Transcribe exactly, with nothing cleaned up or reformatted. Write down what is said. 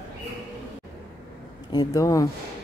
Εδώ.